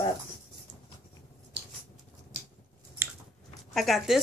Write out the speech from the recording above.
But I got this.